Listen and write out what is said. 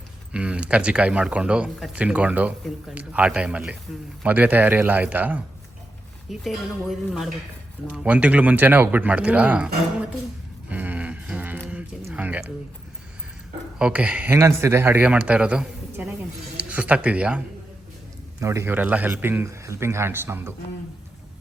ಕರ್ಜಿಕಾಯಿ ಮಾಡಿಕೊಂಡು ತಿನ್ಕೊಂಡು. ತಿನ್ಕೊಂಡು. ಆ ಟೈಮಲ್ಲಿ ಮದುವೆ ತಯಾರಿ ಎಲ್ಲ ಆಯ್ತಾ? ಈ ಟೈಮನ್ನು ಹೋಗಿ ಮಾಡ್ಬೇಕು ನಾವು. ಒಂದು ತಿಂಗಳು ಮುಂಚೆನೇ ಹೋಗ್ಬಿಟ್ಟು ಮಾಡ್ತೀರಾ? ಮತ್ತೆ. ಹ್ಞೂ ಹ್ಞೂ ಹಾಗೆ. ಓಕೆ, ಹೆಂಗೆ ಅನಿಸ್ತಿದೆ ಅಡುಗೆ ಮಾಡ್ತಾ ಇರೋದು? ಚೆನ್ನಾಗಿ ಅನಿಸ್ತದೆ. ಸುಸ್ತಾಗ್ತಿದೆಯಾ? ನೋಡಿ, ಇವರೆಲ್ಲ ಹೆಲ್ಪಿಂಗ್ ಹ್ಯಾಂಡ್ಸ್ ನಮ್ಮದು.